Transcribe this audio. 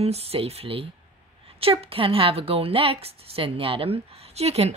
Safely. Chirp can have a go next, said Nadam. You can